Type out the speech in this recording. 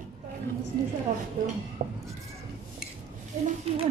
Parang mas masarap to. Eh, makuha.